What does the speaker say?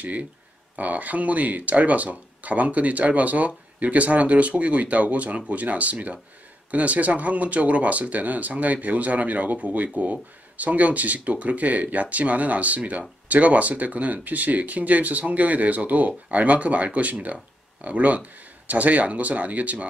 학문이 짧아서, 가방끈이 짧아서 이렇게 사람들을 속이고 있다고 저는 보지는 않습니다. 그는 세상 학문적으로 봤을 때는 상당히 배운 사람이라고 보고 있고 성경 지식도 그렇게 얕지만은 않습니다. 제가 봤을 때 그는 PC 킹제임스 성경에 대해서도 알 만큼 알 것입니다. 물론 자세히 아는 것은 아니겠지만.